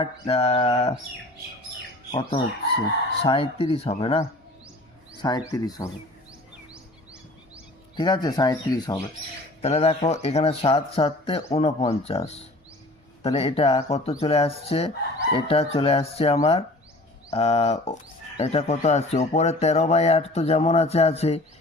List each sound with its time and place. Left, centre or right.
0.0 s speech: left
3.2 s speech: left
5.5 s speech: centre
7.9 s speech: centre
9.6 s speech: left